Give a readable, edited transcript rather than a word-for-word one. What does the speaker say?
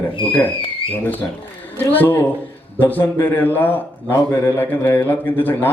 Okay, understand? So Darshan ಬೇರೆ ಅಲ್ಲ, ನಾವು ಬೇರೆ ಅಲ್ಲ. ಯಾಕಂದ್ರೆ ಎಲ್ಲದಕ್ಕಿಂತ ಹೆಚ್ಚಾಗಿ.